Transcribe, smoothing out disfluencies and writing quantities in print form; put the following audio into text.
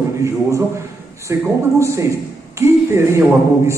Religioso, segundo vocês, que teria uma condição?